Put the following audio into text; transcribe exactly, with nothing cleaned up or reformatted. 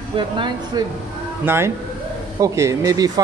We have nine shrimp. Nine? Okay, maybe five.